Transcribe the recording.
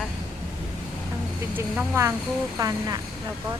จริงๆต้องวางคู่กันน่ะ แล้วก็